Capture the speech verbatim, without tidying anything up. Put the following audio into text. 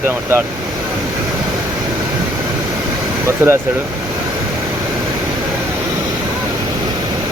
తాడు బస్సులు వేస్తాడు.